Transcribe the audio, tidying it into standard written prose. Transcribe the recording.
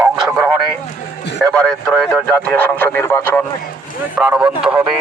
অংশগ্রহণে এবারে ত্রয়োদশ জাতীয় সংসদ নির্বাচন প্রাণবন্ত হবে।